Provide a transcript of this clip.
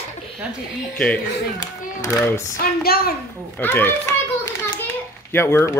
Dante, eat your thing. Gross. I'm done. Okay. I want to try Golden Nugget. Yeah, we're.